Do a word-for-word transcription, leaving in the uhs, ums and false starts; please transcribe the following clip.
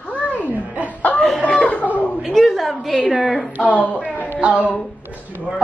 Hi. Oh, you love Gator. Oh, oh.